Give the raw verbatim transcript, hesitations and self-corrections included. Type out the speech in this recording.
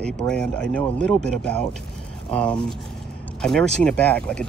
A brand I know a little bit about. Um, I've never seen a bag, like a